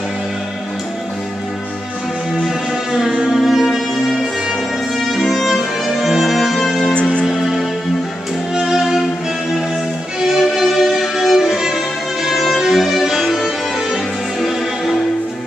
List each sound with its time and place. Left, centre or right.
2.4 s music: centre
6.9 s music: left
7.2 s music: centre
8.5 s violin: centre
10.2 s music: centre
11.3 s violin: centre
12.5 s music: centre